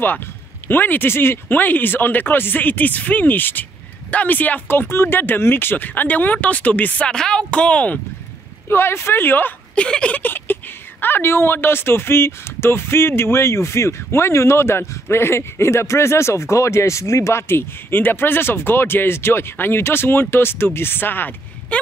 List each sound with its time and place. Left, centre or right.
0.7 s speech: left
8.6 s speech: left
9.8 s speech: centre
10.2 s speech: left